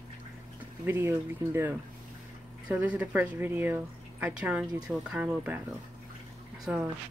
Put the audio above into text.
Videos you can do. So this is the first video. I challenge you to a combo battle. So.